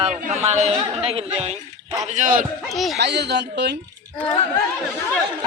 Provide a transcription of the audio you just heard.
মারে কোনটা খেললি? হাফিজুল বাইরে তুই।